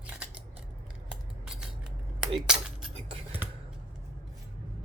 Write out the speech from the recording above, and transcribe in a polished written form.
에이크, 에이크.